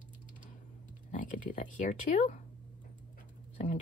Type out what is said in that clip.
And I could do that here too. So I'm gonna